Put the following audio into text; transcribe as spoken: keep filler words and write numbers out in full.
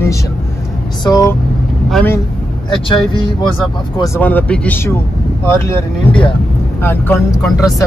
So, I mean, H I V was, of course, one of the big issue earlier in India, and con- contraception.